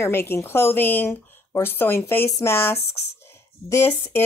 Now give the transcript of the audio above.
Or making clothing or sewing face masks. This